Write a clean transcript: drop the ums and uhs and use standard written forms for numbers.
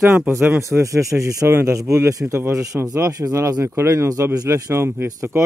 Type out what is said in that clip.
Witam, pozdrawiam serdecznie, cześć i czołem, dasz ból leśnym towarzyszom. Właśnie znalazłem kolejną zdobycz leśną, jest to